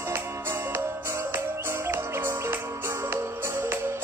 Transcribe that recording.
(no speech)